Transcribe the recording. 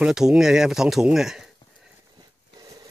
คนละถุงไงสองถุงเนี่ย